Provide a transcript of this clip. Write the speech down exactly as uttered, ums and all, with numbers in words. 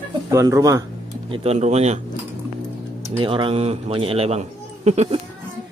Tuan rumah, ini tuan rumahnya. Ini orang banyak elebang.